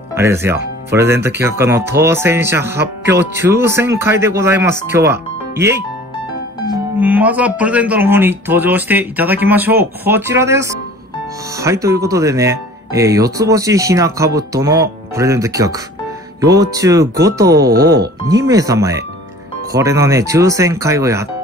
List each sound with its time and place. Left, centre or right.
0.1 s speech: centre
7.0 s speech: centre
17.7 s speech: right
18.3 s speech: centre